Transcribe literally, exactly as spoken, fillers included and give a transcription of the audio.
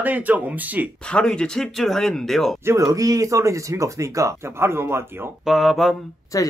다른 일정 없이 바로 이제 채집지로 향했는데요. 이제 뭐 여기 썰은 이제 재미가 없으니까 그냥 바로 넘어갈게요. 빠밤. 자, 이제.